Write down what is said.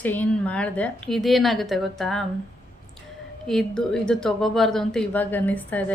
Change ಮಾಡಿದೆ. ಇದೇನಾಗುತ್ತೆ ಗೊತ್ತಾ, ಇದು ತೊಗೋಬಾರ್ದು ಅಂತ ಇವಾಗ ಅನ್ನಿಸ್ತಾ ಇದೆ.